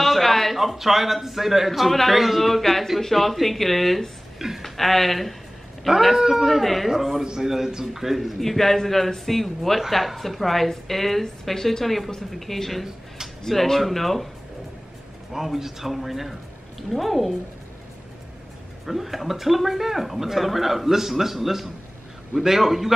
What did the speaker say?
Guys, I'm trying not to say that. Comment down below, guys, what y'all think it is. And in the next couple of days, I don't want to say that it's too crazy. You guys are gonna see what that surprise is. Make sure you turn on your post notifications so that you know. Why don't we just tell them right now? No. Relax. I'm gonna tell them right now. I'm gonna tell them right now. Listen, listen, listen. You